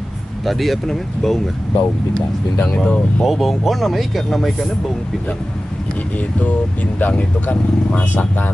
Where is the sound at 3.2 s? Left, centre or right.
Centre.